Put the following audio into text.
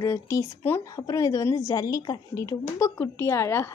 Teaspoon. அப்புறம் இது வந்து ஜல்லி கரண்டி, ரொம்ப குட்டியாக அழகாக.